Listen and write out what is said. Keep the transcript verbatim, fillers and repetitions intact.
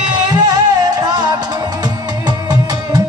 থাকি।